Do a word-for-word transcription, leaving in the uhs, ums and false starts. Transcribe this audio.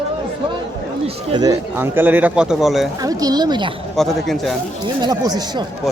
এই যে আঙ্কেলের এটা কত বলে? আমি কিনলাম এটা। কততে কিনছেন? এই মেলা পঁচিশশো।